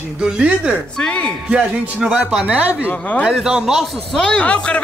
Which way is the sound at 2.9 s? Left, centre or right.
Centre.